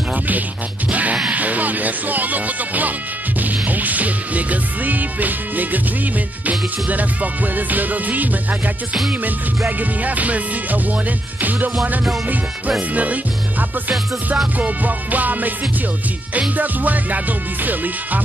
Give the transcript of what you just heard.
Topic at. Oh shit, niggas sleeping, niggas dreaming, niggas shooting that fuck with this little demon. I got you screaming, begging me have mercy, a warning. You don't wanna know me personally. I possess the style called Buck Wild makes it chill. Ain't that whack? Now don't be silly. I'm